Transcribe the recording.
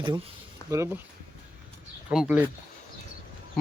બરોબર, કમ્પ્લીટ.